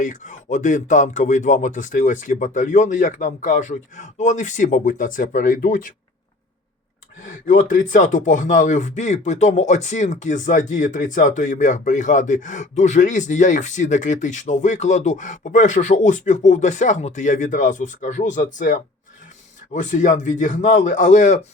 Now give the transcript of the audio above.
Рік один танковий, два мотострілецькі батальйони, як нам кажуть. Ну, вони всі, мабуть, на це перейдуть. І от 30-ту погнали в бій, при тому оцінки за дії 30-ї мехбригади дуже різні, я їх всі не критично викладу. По-перше, що успіх був досягнутий, я відразу скажу за це. Росіян відігнали, але.